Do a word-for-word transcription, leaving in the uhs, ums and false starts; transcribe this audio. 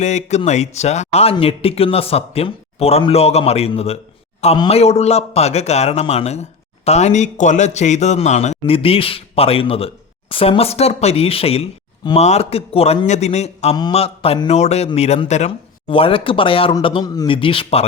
ലേക്ക് നയിച്ച ആ ഞെട്ടിക്കുന്ന സത്യം പുറം ലോകമറിയുന്നത്. അമ്മയോടുള്ള പക കാരണമാണ് താൻ ഈ കൊല ചെയ്തതെന്നാണ് നിതീഷ് പറയുന്നത്. സെമസ്റ്റർ പരീക്ഷയിൽ മാർക്ക് കുറഞ്ഞതിന് അമ്മ തന്നോട് നിരന്തരം വഴക്ക് പറയാറുണ്ടെന്നും നിതീഷ് പറഞ്ഞു.